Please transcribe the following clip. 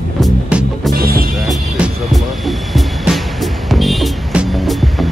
That is a bus.